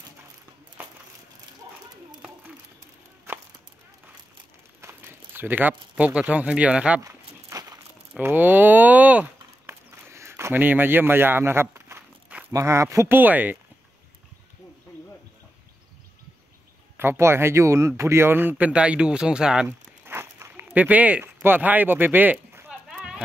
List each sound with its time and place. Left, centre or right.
3.3 s chop: right
4.8 s speech: right; by 7.0 s centre
7.0 s a sound: right
8.2 s speech: right
9.7 s a sound: right
10.5 s a man's voice: right
13.1 s speech: right
16.9 s a man's voice: right
18.7 s speech: centre
20.1 s a sound: right
20.7 s speech: right
22.7 s a sound: centre